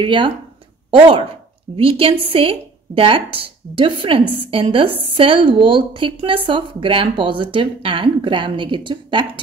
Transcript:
Or we can say that difference in the cell wall thickness of gram-positive and gram-negative bacteria.